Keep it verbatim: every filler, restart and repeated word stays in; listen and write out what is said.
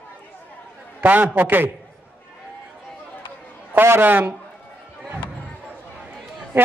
Tá? Ok. Ora,